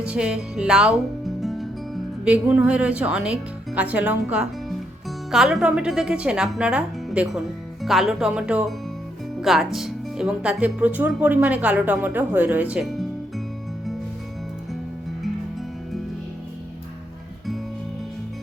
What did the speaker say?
রয়েছে লাউ, বেগুন হয়ে রয়েছে অনেক, কাঁচা লঙ্কা, কালো টমেটো দেখেছেন আপনারা? দেখুন কালো টমেটো গাছ এবং তাতে প্রচুর পরিমাণে কালো টমেটো হয়ে রয়েছে।